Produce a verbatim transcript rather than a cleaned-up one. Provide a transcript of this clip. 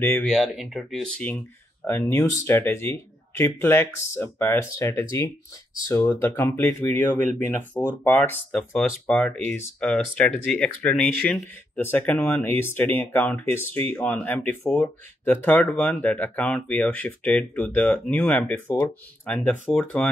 Today we are introducing a new strategy, Triplex pair strategy. So the complete video will be in a four parts. The first part is a strategy explanation. The second one is trading account history on M T four. The third one, that account we have shifted to the new M T four, and the fourth one